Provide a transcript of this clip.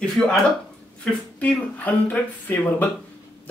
If you add up, 1500 favorable.